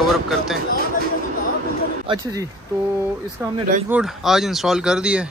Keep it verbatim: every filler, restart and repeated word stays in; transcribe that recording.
Cover up करते हैं। अच्छा जी, तो इसका हमने डैशबोर्ड आज इंस्टॉल कर दिया है।